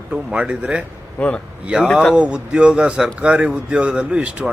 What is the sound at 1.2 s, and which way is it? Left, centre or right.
Speech, centre.